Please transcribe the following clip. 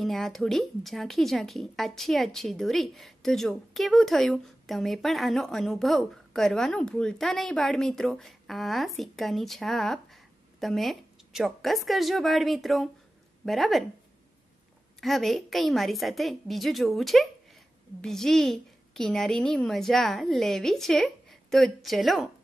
આ થોડી ઝાંખી ઝાંખી આછી આછી દોરી, તો જો કેવું થયું. તમે પણ આનો અનુભવ કરવાનું ભૂલતા નહીં બાળમિત્રો. આ સિક્કાની છાપ તમે ચોક્કસ કરજો બાળમિત્રો, બરાબર? હવે કંઈ મારી સાથે બીજું જોવું છે? બીજી કિનારીની મજા લેવી છે? તો ચલો.